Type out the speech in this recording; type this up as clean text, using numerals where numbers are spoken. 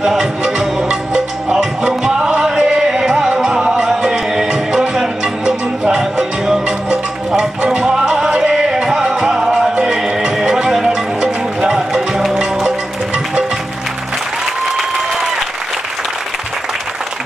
साथियों, अब तुम्हारे हवाले वतन साथियों, अब तुम्हारे हवाले वतन साथियों।